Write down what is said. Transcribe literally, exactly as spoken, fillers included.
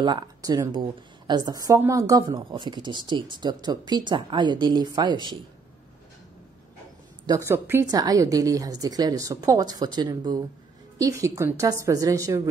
Tinubu as the former governor of Ekiti State, Doctor Peter Ayodele Fayose. Doctor Peter Ayodele has declared his support for Tinubu if he contests presidential.